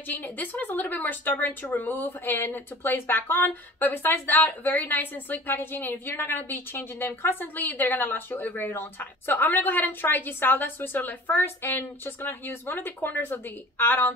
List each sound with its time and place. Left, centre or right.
0.1 s a woman's voice: left